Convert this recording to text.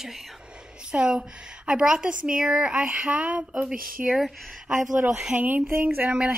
So I brought this mirror. I have over here, I have little hanging things, and I'm gonna